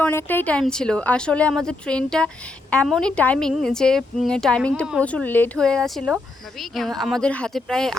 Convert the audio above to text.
অনেকটাই টাইম ছিল। আসলে আমাদের ট্রেনটা এমনই টাইমিং যে টাইমিংটা প্রচুর লেট হয়ে গেছিলো। আমাদের হাতে প্রায়।